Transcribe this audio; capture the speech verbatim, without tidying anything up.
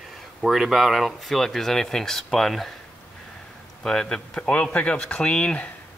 worried about. I don't feel like there's anything spun. But the oil pickup's clean.